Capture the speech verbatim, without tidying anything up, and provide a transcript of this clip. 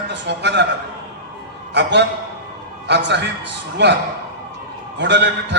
सोपा जाणार आहे. आपण आजचा ही सुरुवात गोडल यांनी.